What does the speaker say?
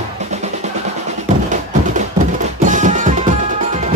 (no speech)